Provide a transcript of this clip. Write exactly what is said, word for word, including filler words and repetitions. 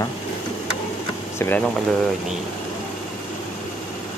ใส่เมล็ดลงไปเลยนี่